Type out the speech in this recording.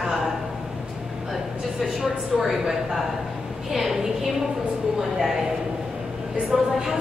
Just a short story with him. He came home from school one day, and his mom's like, "How